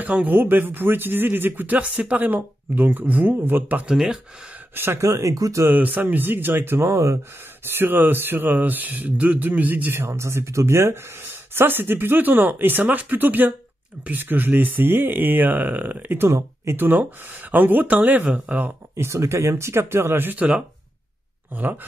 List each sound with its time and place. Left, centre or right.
0.0 s speech: right
3.9 s speech: centre
4.7 s speech: right
5.0 s speech: right
5.7 s speech: right
7.7 s speech: right
9.9 s speech: right
18.9 s speech: right
20.3 s speech: centre
21.5 s speech: right